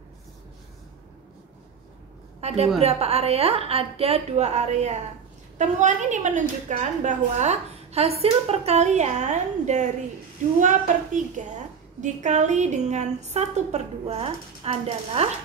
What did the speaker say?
Ada berapa area? Ada dua area. Temuan ini menunjukkan bahwa hasil perkalian dari 2/3 dikali dengan 1/2 adalah